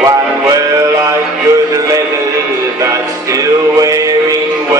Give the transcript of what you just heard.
One were like good leather, but still wearing well.